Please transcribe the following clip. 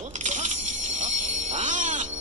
Ah.